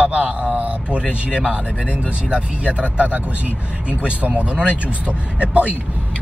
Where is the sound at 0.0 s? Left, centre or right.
Right.